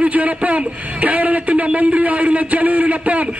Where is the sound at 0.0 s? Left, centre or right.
Right.